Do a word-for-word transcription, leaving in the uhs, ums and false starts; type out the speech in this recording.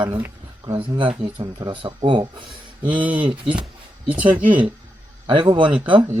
그런 생각이 좀 들었었고, 이, 이, 이 책이 알고 보니까.